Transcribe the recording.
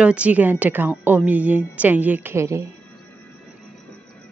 တောကျီးကန်းတကောင်အော်မြည်ရင်းကျန်ရစ်ခဲ့တယ်။